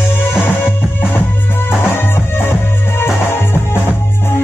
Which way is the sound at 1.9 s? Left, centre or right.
Left.